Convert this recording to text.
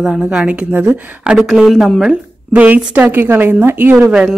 കാണിക്കുന്നത്. അടുക്കളയിൽ നമ്മൾ വേസ്റ്റാക്കി കളയുന്ന ഈ ഒരു വെള്ളം.